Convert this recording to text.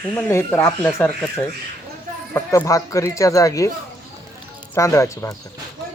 मी म्हणलं हे तर आपल्यासारखंच आहे, फक्त भाकरीच्या जागी तांदळाची भाकर.